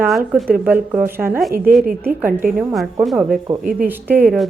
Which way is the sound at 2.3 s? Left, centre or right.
Right.